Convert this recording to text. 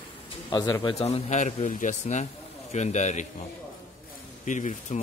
Azərbaycanın hər bölgəsinə göndəririk mal. Bir-bir bütün.